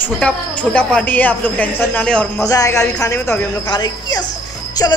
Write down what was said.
छोटा छोटा पार्टी है, आप लोग टेंशन ना ले और मज़ा आएगा अभी खाने में। तो अभी हम लोग खा रहे हैं, यस चलो।